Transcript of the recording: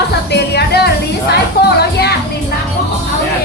อสเตรเลียเด้อ รีไซเคิลแล้วแยกดินนะ พวกเขา